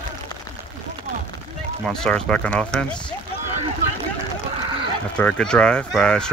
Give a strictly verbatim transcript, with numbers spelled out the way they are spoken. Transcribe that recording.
Monstars back on offense after a good drive by.